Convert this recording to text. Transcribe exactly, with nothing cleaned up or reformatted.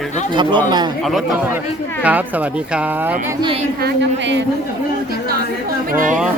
ขับรถมา เอารถจอด ครับ สวัสดีครับ ยังไงคะกาแฟติดต่อพี่พงษ์ไม่ได้ อ๋อ